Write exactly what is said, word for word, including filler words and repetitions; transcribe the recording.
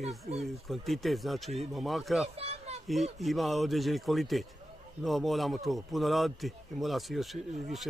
kvantitet, znači momaka i ima određeni kvalitet. No moramo to puno raditi i mora se još više.